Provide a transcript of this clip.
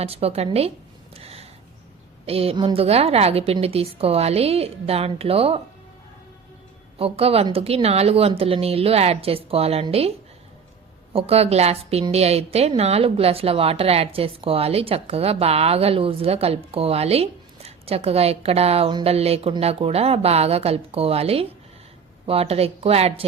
మర్చిపోకండి. ముందుగా రాగి పిండి తీసుకోవాలి. దాంట్లో ఒక వంతుకి 4 వంతుల నీళ్లు యాడ్ చేసుకోవాలండి. ఒక గ్లాస్ పిండి అయితే 4 గ్లాసుల వాటర్ యాడ్ చేసుకోవాలి. చక్కగా బాగా లూజ్గా కలుపుకోవాలి. చక్కగా ఎక్కడ ఉండలు లేకుండా కూడా బాగా కలుపుకోవాలి. వాటర్ ఎక్కువ యాడ్